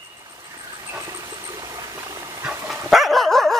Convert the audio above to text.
(no speech)